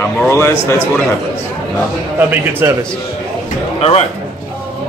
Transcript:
More or less, that's what happens. That'd be good service. All right.